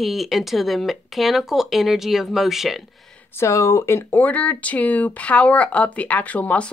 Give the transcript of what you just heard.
into the mechanical energy of motion. So in order to power up the actual muscle